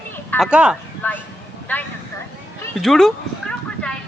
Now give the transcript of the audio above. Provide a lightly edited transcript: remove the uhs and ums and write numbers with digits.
అక్క, చూడు.